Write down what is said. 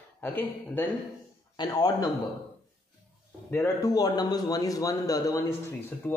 Okay, and then an odd number. There are two odd numbers, one is 1 and the other one is 3. So 2